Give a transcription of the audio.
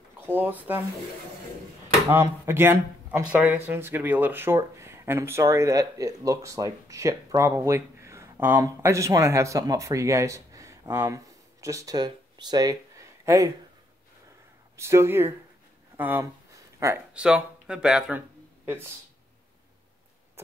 Close them. Again, I'm sorry this one's going to be a little short, and I'm sorry that it looks like shit, probably. I just want to have something up for you guys, just to say, hey, I'm still here. Alright, so, the bathroom. It's